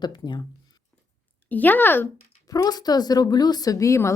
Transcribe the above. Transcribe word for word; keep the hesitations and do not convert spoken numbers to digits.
Пня. Я просто зроблю собі маленький.